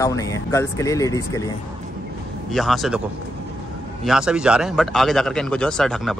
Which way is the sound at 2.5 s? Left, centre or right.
Centre.